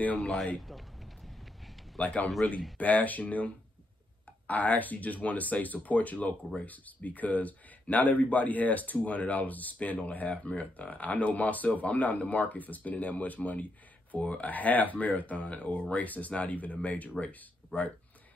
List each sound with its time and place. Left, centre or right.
0.2 s speech: centre
0.6 s a sound: centre
2.0 s a man's voice: left